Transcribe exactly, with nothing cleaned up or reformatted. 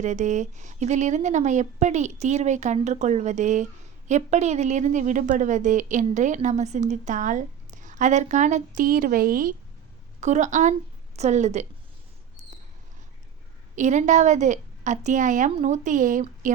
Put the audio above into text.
இதிலிருந்து நம்ம எப்படி தீர்வை கண்டு கொள்வது, எப்படி இதிலிருந்து விடுபடுவது என்று நம்ம சிந்தித்தால் அதற்கான தீர்வை குர்ஆன் சொல்லுது. இரண்டாவது அத்தியாயம் நூற்றி.